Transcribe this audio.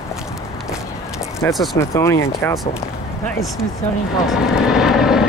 That's a Smithsonian castle. That is Smithsonian Castle.